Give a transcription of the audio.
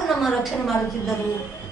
ನಮ್ಮ ರಕ್ಷಣೆ ಮಾಡುತ್ತಿದ್ದರು.